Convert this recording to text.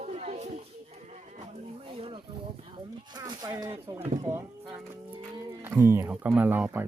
ผมข้ามไปส่งของทาง นี่เขาก็มารอปล่อย